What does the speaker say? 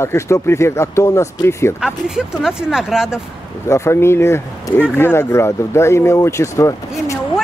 Так, и что префект? А кто у нас префект? А префект у нас Виноградов. А фамилия? Виноградов. Виноградов, да, имя, отчество? Имя,